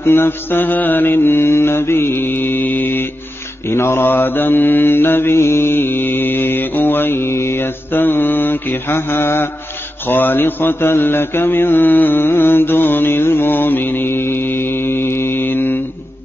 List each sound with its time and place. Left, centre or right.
0.0 s mantra: left